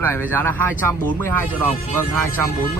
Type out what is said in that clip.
Này với giá là 242 triệu đồng. Vâng, 240.